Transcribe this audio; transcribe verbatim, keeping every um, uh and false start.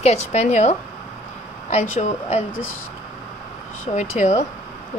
Sketch pen here. I'll show, I'll just show it here.